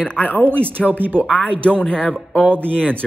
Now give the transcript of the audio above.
And I always tell people I don't have all the answers.